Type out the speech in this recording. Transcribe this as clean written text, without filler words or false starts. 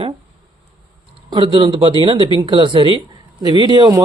அடுத்து வந்து பார்த்தீங்கன்னா இந்த pink colour saree. இந்த வீடியோ.